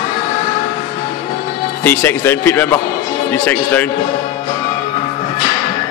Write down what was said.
3 seconds down, Pete, remember? 3 seconds down.